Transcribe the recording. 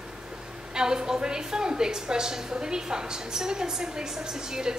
And we've already found the expression for the v function, so we can simply substitute it.